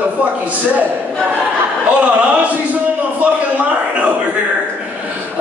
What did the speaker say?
The fuck he said. Hold on, Ozzy's on the fucking line over here.